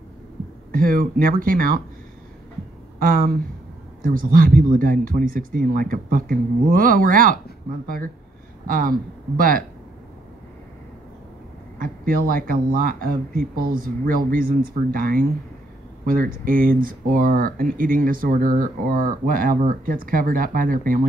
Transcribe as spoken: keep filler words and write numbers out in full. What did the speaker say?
Who never came out. Um, there was a lot of people that died in twenty sixteen, like a fucking, whoa, we're out, motherfucker. Um, but I feel like a lot of people's real reasons for dying, whether it's AIDS or an eating disorder or whatever, gets covered up by their family.